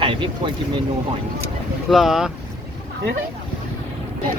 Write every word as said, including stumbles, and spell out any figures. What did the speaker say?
ไก่พี่ควรกินเมนูหอย เหรอ